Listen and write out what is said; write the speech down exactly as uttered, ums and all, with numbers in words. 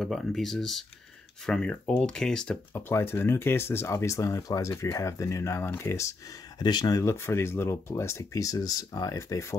Button pieces from your old case to apply to the new case. This obviously only applies if you have the new nylon case. Additionally, look for these little plastic pieces. Uh, if they fall